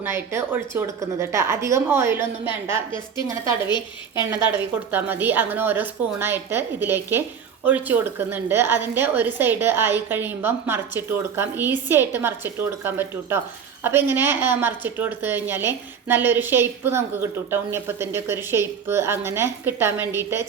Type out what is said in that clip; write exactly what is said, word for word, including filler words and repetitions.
ആയിട്ട് ഒഴിച്ചു കൊടുക്കുന്നത് കേട്ടോ. അധികം ഓയിലൊന്നും വേണ്ട, ജസ്റ്റ് ഇങ്ങനെ തടവി എണ്ണ തടവി കൊടുത്താൽ മതി. അങ്ങനെ ഓരോ സ്പൂണായിട്ട് ഇതിലേക്ക് ഒഴിച്ചു കൊടുക്കുന്നുണ്ട്. അതിന്റെ ഒരു സൈഡ് ആയി കഴിയുമ്പം മറിച്ചിട്ട് കൊടുക്കാം. ഈസി ആയിട്ട് മറിച്ചിട്ട് കൊടുക്കാൻ പറ്റും കേട്ടോ. അപ്പോൾ ഇങ്ങനെ മറിച്ചിട്ട് കൊടുത്തു കഴിഞ്ഞാൽ നല്ലൊരു ഷേപ്പ് നമുക്ക് കിട്ടും കേട്ടോ. ഉണ്ണിയപ്പത്തിന്റെ ഒക്കെ ഒരു ഷേപ്പ് അങ്ങനെ കിട്ടാൻ വേണ്ടിയിട്ട്.